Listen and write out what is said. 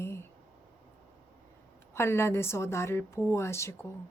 환난에서 나를 보호하시고.